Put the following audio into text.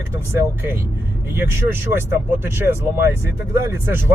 Все окей. І якщо щось там потече, зламається і так далі, це ж.